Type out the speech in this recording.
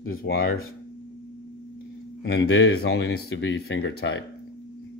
These wires. And then this only needs to be finger tight.